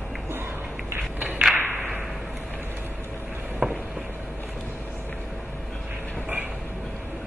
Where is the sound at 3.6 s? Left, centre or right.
Right.